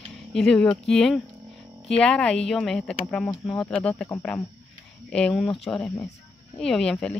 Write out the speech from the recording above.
Y le digo, ¿quién? Kiara y yo, me dice, te compramos, nosotras dos te compramos unos chores, me dice. Y yo bien feliz.